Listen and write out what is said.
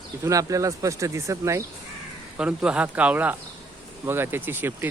इथून आपल्याला स्पष्ट दिसत नाही, परंतु हा कावळा बघा, त्याची शेपटी.